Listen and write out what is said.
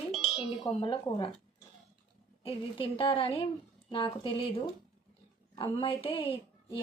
పిండి కొమ్మల కూర. ఇది తింటారని నాకు తెలీదు. అమ్మ అయితే.